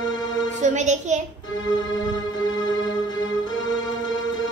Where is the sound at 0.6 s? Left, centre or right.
Right.